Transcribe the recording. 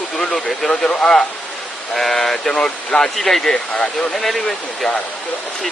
သူတို့လုပ်တယ်ကျွန်တော်လာကြည့်လိုက်တဲ့ဟာကကျွန်တော်နည်းနည်းလေးပဲညွှန်ကြားတာကျွန်တော်အခြေ။